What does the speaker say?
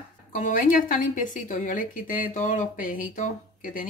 Como ven, ya está limpiecito. Yo le quité todos los pellejitos que tenía.